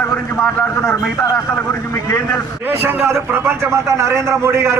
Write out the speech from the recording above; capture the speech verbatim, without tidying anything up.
గురించి మాట్లాడుతున్నారు, మిగతా రాష్ట్రాల గురించి మీకు ఏం తెలుసు? దేశం కాదు, ప్రపంచమంతా నరేంద్ర మోడీ గారు.